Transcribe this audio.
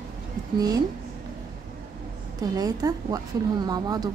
2 3، واقفلهم مع بعض.